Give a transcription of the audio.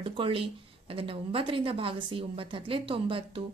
ಮಾಡ್ಕೊಳ್ಳಿ. ಅದನ್ನು 9ರಿಂದ ಭಾಗಿಸಿ, 9 ಹತ್ತಲೆ 90.